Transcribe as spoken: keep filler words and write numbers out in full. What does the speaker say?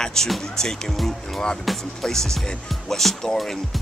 Naturally taking root in a lot of different places, and we're storing.